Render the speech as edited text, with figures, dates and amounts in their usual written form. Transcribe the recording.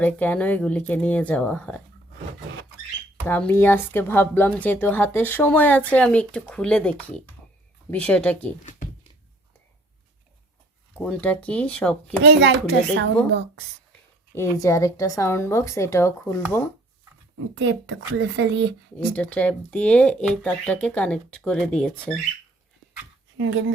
কেন এগুলিকে নিয়ে যাওয়া হয়। তা আমি আজকে ভাবলাম যেহেতু হাতে সময় আছে, আমি একটু খুলে দেখি বিষয়টা কি, কোনটা কি, সব কিছু খুলে দেখব। এই যে আরেকটা সাউন্ড বক্স, এটাও খুলবো। টেপটা খুলে ফেলি। এটা ট্যাপ দিয়ে এই তারটাকে কানেক্ট করে দিয়েছে।